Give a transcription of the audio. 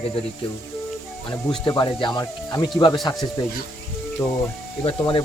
যদি কেউ মানে বুঝতে পারে যে আমি কীভাবে সাকসেস পেয়েছি। তো এবার তোমাদের।